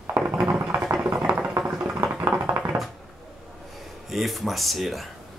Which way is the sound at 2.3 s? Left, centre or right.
Right.